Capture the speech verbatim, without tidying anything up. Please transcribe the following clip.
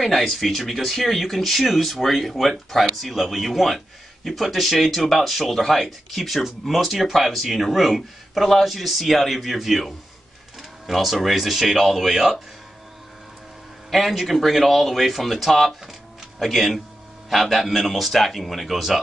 Very nice feature because here you can choose where you, what privacy level you want. You put the shade to about shoulder height. Keeps your most of your privacy in your room, but allows you to see out of your view. You can also raise the shade all the way up, and you can bring it all the way from the top. Again, have that minimal stacking when it goes up.